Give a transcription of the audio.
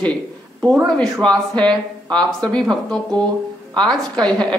पूर्ण विश्वास है आप सभी भक्तों को आज का यह।